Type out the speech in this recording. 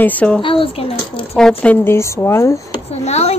Okay, so I was gonna open this one. So now.